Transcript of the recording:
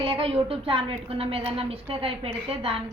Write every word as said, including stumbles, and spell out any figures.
లేక YouTube channel పెట్టుకున్నాం. ఏదన్నా మిస్టేక్ అయి పెడితే దానికి.